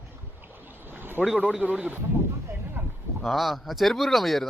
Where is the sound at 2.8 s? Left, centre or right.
Right.